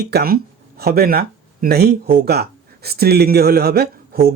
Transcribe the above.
কাম হবে না, नहीं होगा। স্ত্রীলিঙ্গে হলে হবে।